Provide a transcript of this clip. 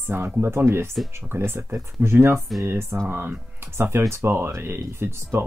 C'est un combattant de l'UFC, je reconnais sa tête. Julien, c'est un féru de sport et il fait du sport.